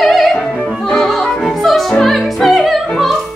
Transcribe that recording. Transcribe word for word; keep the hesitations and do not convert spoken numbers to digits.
Ach, so schenkt mir.